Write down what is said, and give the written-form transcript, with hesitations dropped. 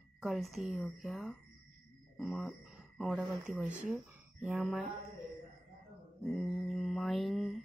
गल्ती हो क्या, मबाट गल्ती भएछु। यहाँ माइन।